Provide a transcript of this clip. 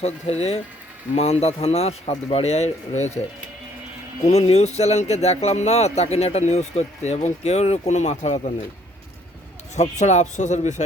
ধরে মান্দা থানা সাতবাড়িয়ায় রয়েছে। কোনো নিউজ চ্যানেলকে দেখলাম না তাকে নিয়ে একটা নিউজ করতে, এবং কেউ কোনো মাথা ব্যথা নেই। সবচেয়ে আফসোসের বিষয়।